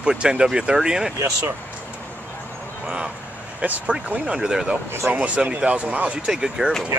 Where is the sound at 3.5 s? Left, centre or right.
Right; by 4.7 s centre.